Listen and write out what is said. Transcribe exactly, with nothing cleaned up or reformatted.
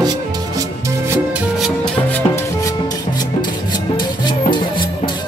(no speech)